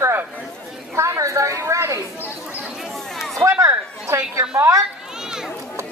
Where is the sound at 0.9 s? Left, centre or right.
Right.